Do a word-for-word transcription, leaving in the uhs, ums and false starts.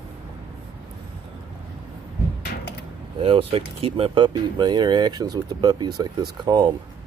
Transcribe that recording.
I always like to keep my puppy, my interactions with the puppies like this calm.